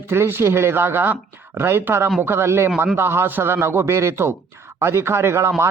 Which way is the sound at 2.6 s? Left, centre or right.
Right.